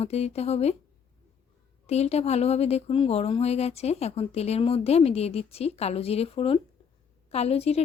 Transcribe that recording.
হতে দিতে হবে। তেলটা ভালোভাবে দেখুন গরম হয়ে গেছে। এখন তেলের মধ্যে আমি দিয়ে দিচ্ছি কালো জিরে ফোড়ন। কালো জিরে।